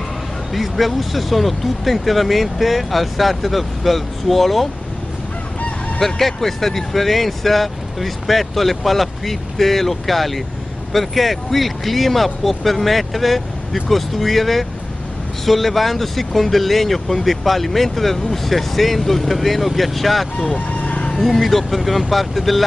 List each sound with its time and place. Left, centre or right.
0.5 s speech: centre
5.9 s speech: centre
20.4 s vehicle: left
21.2 s speech: centre